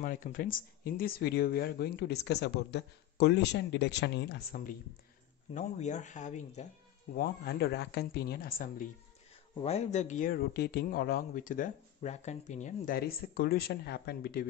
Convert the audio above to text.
Alaikum friends, in this video we are going to discuss about the collision detection in assembly. Now we are having the worm and rack and pinion assembly. While the gear rotating along with the rack and pinion, there is a collision happen between.